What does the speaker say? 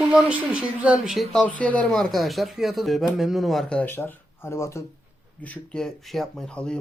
Kullanışlı bir şey, güzel bir şey. Tavsiye ederim arkadaşlar. Fiyatı ben memnunum arkadaşlar. Hani wattı düşük diye şey yapmayın. Halıyı.